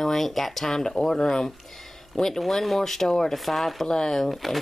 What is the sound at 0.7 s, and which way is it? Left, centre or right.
Speech, left.